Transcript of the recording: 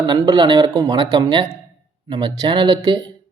நண்பர்கள் அனைவருக்கும் வணக்கம்ங்க. நம்ம சேனலுக்கு.